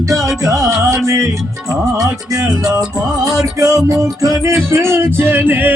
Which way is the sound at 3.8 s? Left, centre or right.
Right.